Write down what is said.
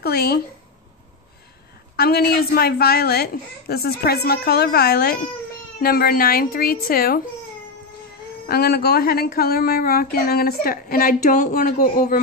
I'm going to use my violet. This is Prismacolor Violet, number 932. I'm going to go ahead and color my rock in. I'm going to start, and I don't want to go over